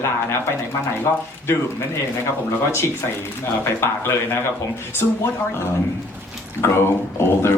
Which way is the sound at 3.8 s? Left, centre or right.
Left.